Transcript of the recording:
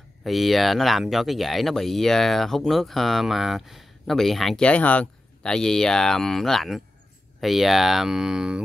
Thì nó làm cho cái rễ nó bị hút nước mà nó bị hạn chế hơn, tại vì nó lạnh thì.